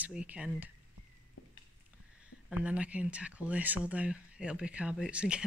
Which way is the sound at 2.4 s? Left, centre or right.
Centre.